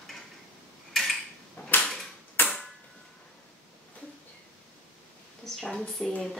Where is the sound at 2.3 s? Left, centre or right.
Left.